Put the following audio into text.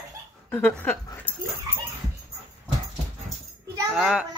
Ah.